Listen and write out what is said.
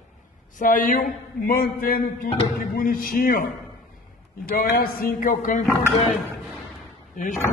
Saiu mantendo tudo aqui bonitinho, ó. Então é assim que é o cano por dentro. A gente